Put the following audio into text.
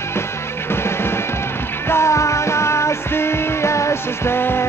Danas ti je 60.